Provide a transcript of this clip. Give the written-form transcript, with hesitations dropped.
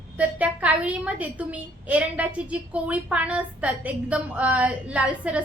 तर त्या काविळीमध्ये तुम्ही एरंडाची जी कोवळी पानं असतात, एकदम लालसर.